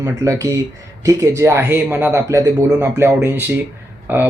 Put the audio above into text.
म्हटलं की ठीक आहे, जे आहे मनात आपल्या ते बोलून आपल्या ऑडियन्सशी.